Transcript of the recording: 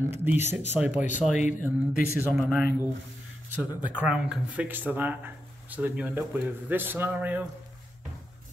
These sit side by side, and this is on an angle so that the crown can fix to that. So then you end up with this scenario.